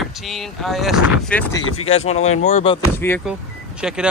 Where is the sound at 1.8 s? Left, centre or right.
Centre.